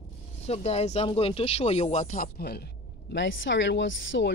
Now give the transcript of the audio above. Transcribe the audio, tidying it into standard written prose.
So guys, I'm going to show you what happened. My sorrel was so